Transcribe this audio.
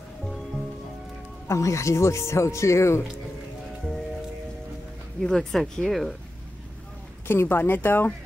Oh my God, you look so cute. You look so cute. Can you button it though?